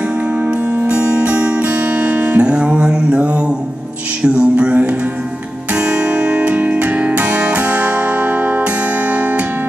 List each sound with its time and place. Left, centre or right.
0.4 s music: right
2.4 s mantra: right
4.2 s music: right